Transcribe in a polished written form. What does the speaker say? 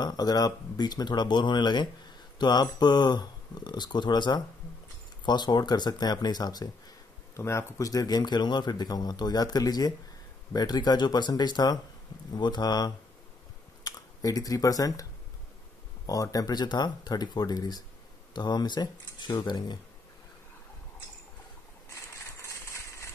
अगर आप बीच में थोड़ा बोर होने लगे तो आप उसको थोड़ा सा फास्ट फॉरवर्ड कर सकते हैं अपने हिसाब से। तो मैं आपको कुछ देर गेम खेलूंगा और फिर दिखाऊंगा। तो याद कर लीजिए, बैटरी का जो परसेंटेज था वो था 83% और टेम्परेचर था 34 डिग्रीज। तो हम इसे शुरू करेंगे।